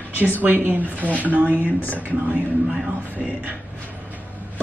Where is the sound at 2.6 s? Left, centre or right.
Centre.